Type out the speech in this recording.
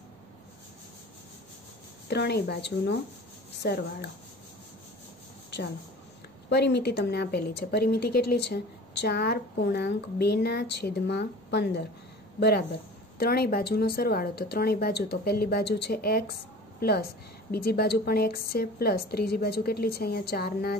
ત્રણેય બાજુનો સરવાળો. ચાલો, પરિમિતિ તમને આપેલી છે. પરિમિતિ કેટલી છે? 4.2ના છેદમાં 15 બરાબર ત્રણેય બાજુનો સરવાળો. તો ત્રણેય બાજુ, તો પહેલી બાજુ છે એક્સ પ્લસ બીજી બાજુ પણ એક્સ છે, પ્લસ ત્રીજી બાજુ કેટલી છે અહીંયા? ચારના.